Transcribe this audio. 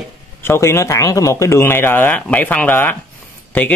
Sau khi nó thẳng một cái đường này rồi á, 7 phân rồi á, thì cái